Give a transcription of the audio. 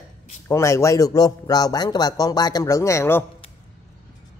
Con này quay được luôn. Rồi bán cho bà con 350.000 luôn.